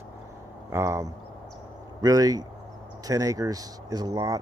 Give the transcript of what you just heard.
Really, 10 acres is a lot.